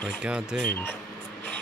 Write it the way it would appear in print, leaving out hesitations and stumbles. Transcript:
Like, god dang.